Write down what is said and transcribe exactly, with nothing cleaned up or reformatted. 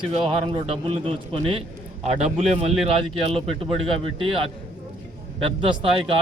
వ్యవహారంలో డబ్బుల్ని దోచుకొని ఆ డబ్బులే మళ్ళీ రాజకీయాల్లో పెట్టుబడిగా పెట్టి పెద్ద స్థాయికి.